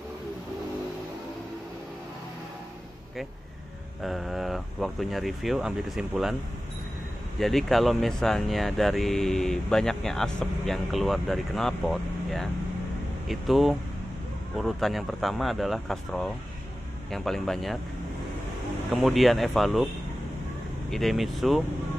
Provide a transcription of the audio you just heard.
Oke, waktunya review, ambil kesimpulan. Jadi kalau misalnya dari banyaknya asap yang keluar dari knalpot ya, itu urutan yang pertama adalah Castrol yang paling banyak, kemudian Evalube, Idemitsu,